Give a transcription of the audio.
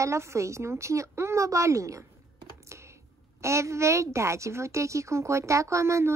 Ela fez, não tinha uma bolinha. É verdade, vou ter que concordar com a Manu.